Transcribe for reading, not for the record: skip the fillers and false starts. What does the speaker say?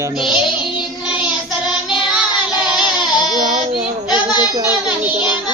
ದೇವಿ ನಿನ್ನ ಹೆಸರ ಮ್ಯಾಲ ಬಿಟ್ಟ ಬಂದ ಮನಿಯ.